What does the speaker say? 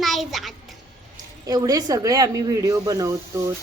नाही जात. एवढे सगळे आम्ही व्हिडिओ बनवतो.